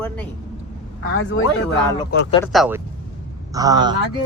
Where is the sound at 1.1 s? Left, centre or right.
Left.